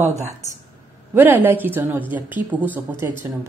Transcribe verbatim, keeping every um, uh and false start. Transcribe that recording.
That. Whether I like it or not, there are people who supported Tinubu.